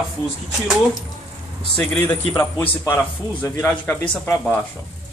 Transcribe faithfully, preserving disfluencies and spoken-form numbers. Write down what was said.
Parafuso que tirou. O segredo aqui para pôr esse parafuso é virar de cabeça para baixo, ó.